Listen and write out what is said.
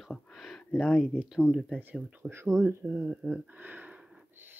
Là, il est temps de passer à autre chose.